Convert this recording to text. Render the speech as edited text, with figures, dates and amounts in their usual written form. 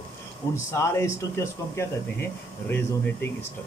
उन सारे स्ट्रक्चर्स को हम क्या कहते हैं? Resonating structure.